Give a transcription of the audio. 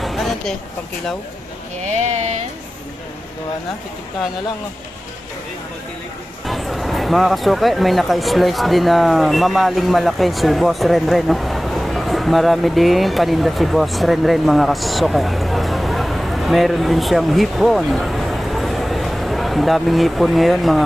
Ano te? Pangkilaw? Yes. Gawa na, titimplahan na lang. Oh. Mga kasuke, may naka-slice din na mamaling malaki si Boss Renren. No? Marami din paninda si Boss Renren, mga kasuke. Meron din siyang hipon. Ang daming hipon ngayon, mga